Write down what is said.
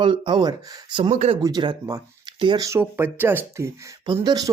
અવર સમગ્ર ગુજરાતમાં 1350થી 1500.